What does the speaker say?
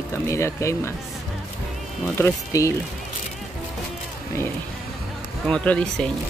Mire, aquí hay más. Con otro estilo. Mire, con otro diseño.